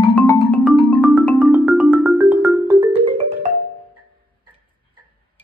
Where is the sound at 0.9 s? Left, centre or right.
Centre.